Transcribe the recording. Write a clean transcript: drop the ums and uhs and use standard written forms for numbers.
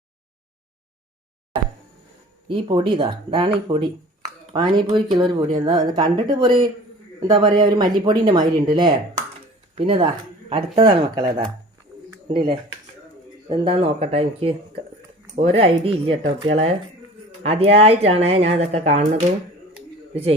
ഈ പൊടി ഇതാണ് ഈ പൊടി, പാനിപൂരിക്കുള്ളൊരു പൊടി. എന്താ അത് കണ്ടിട്ട് ഒരു എന്താ പറയുക, ഒരു മല്ലിപ്പൊടീന്റെ മാതിരി ഉണ്ട് അല്ലേ? പിന്നെ ഇതാ അടുത്തതാണ് മക്കളെ, ഇതാ ഉണ്ടില്ലേ? എന്താ നോക്കട്ടെ, എനിക്ക് ഒരു ഐഡിയ ഇല്ല കേട്ടോ കുട്ടികളെ. ആദ്യമായിട്ടാണ് ഞാൻ ഇതൊക്കെ കാണുന്നതും ഇത്.